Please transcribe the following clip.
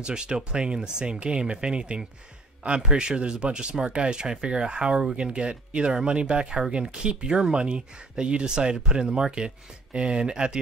Are still playing in the same game. If anything, I'm pretty sure there's a bunch of smart guys trying to figure out how are we going to get either our money back, how are we going to keep your money that you decided to put in the market. And at the